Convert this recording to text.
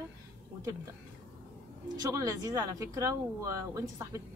وتبدأ شغل لذيذ على فكرة، وانت صاحبة.